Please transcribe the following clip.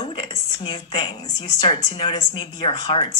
Notice new things. You start to notice maybe your heart.